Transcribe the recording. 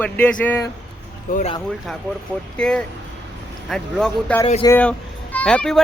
Birthday છે તો રાહુલ ઠાકોર પોતે આજ બ્લોગ ઉતારે છે. હેપી.